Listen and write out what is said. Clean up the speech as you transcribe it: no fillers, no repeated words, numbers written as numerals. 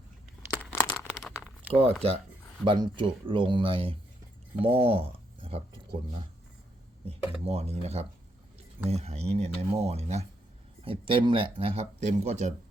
ก็จะบรรจุลงใน หม้อนะครับทุกคนนะ นี่ในหม้อนี้นะครับ ในไหเนี่ยในหม้อนี่นะ ให้เต็มแหละนะครับ เต็มก็จะ